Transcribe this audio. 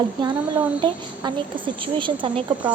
అజ్ఞానంలో ఉంటే అనేక సిచ్యువేషన్స్, అనేక.